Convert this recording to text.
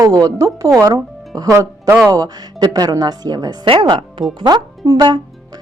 Холодну пору. Готово! Тепер у нас є весела буква Б.